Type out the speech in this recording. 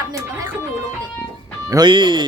หนึ่งต้องให้คุณหมูลงเตะ เฮ้ย